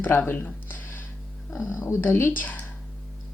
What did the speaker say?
Правильно. Удалить.